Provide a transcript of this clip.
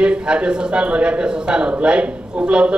खाद्य संस्थान लगायतका संस्थानहरूलाई उपलब्ध।